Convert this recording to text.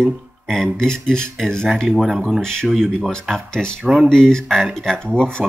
And this is exactly what I'm going to show you because I've test run this and it has worked for